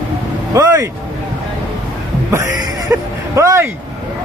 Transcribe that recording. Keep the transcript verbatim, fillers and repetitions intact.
Hoy! Hoy!